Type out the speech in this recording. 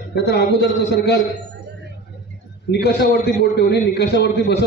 नाहीतर अगोदरचं सरकार निकषावरती बोट ठेवणे, निकषावरती बसत.